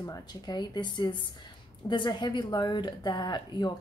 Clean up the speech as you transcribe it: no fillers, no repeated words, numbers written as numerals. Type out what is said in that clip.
Much, okay? There's a heavy load that you're